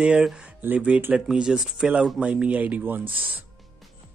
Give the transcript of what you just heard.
There, wait, let me just fill out my Mi ID once.